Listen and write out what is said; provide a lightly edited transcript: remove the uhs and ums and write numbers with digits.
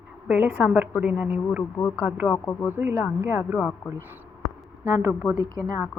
ಬೇಳೆ ಸಾಂಬಾರು ಪುಡಿನ ನೀವು ರುಬ್ಬೋಕಾದರೂ ಹಾಕ್ಕೋಬೋದು, ಇಲ್ಲ ಹಂಗೆ ಆದರೂ ಹಾಕ್ಕೊಳ್ಳಿ. ನಾನು ರುಬ್ಬೋದಕ್ಕೇ.